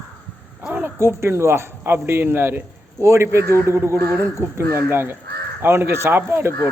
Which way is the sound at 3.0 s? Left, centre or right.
Right.